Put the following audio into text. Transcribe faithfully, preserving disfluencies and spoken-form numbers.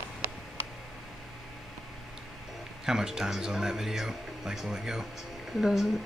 How much time is on that video? Like, will it go?